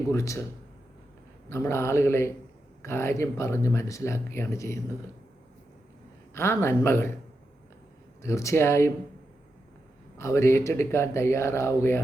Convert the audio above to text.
കുറിച്ച് നമ്മുടെ ആളുകളെ കാര്യം പറഞ്ഞ് മനസ്സിലാക്കുകയാണ് ചെയ്യുന്നത്. ആ നന്മകൾ തീർച്ചയായും അവരേറ്റെടുക്കാൻ തയ്യാറാവുകയാണ്.